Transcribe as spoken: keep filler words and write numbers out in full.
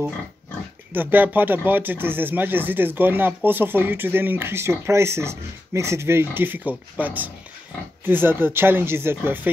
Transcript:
The bad part about it is, as much as it has gone up, also for you to then increase your prices makes it very difficult. But these are the challenges that we are facing.